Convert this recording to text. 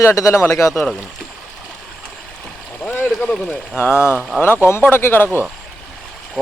ചട്ടിത്തലം വലക്കകത്ത് കിടക്കുന്നു. അതാ ഞാൻ എടുക്കാൻ നോക്കുന്നത്. ആ, അവനാ കൊമ്പടക്കി കിടക്കുവാ.